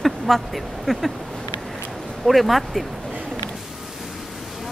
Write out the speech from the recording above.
待ってる。俺待ってる。